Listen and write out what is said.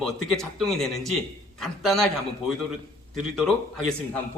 어떻게 작동이 되는지 간단하게 한번 보여드리도록 하겠습니다. 한번.